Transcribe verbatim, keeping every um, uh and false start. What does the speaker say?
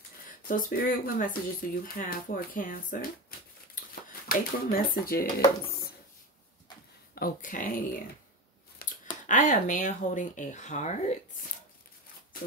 So Spirit, what messages do you have for Cancer? April messages. Okay. I have man holding a heart. So